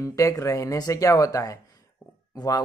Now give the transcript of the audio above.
Intake रहने से क्या होता है, वहाँ।